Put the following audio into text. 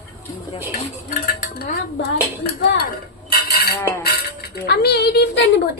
দেখো। মা, ভাত দিবা? হ্যাঁ। আমি এই ডিমটা নেবো।